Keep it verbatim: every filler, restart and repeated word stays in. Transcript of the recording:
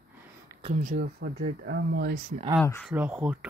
Komm sogar vor Jet Armor ist ein Arschloch.